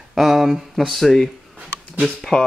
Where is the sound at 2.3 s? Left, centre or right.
Centre.